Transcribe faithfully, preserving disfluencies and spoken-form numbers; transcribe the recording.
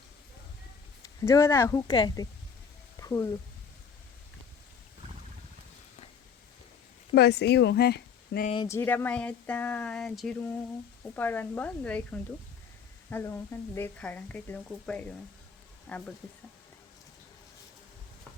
જો તા હુકે હતી ફૂલ. બસ એવું હે. ને જીરામાં ત્યાં જીરું ઉપાડવાનું બંધ રાખ્યું હતું. હાલો, હું હે ને દેખાડા કેટલું ઉપાડ્યું આ બગીચા.